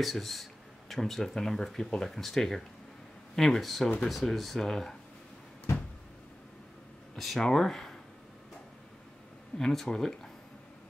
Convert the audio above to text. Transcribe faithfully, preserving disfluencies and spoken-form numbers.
In terms of the number of people that can stay here. Anyway, so this is uh, a shower and a toilet.